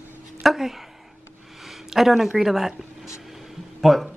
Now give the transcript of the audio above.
Okay. I don't agree to that. But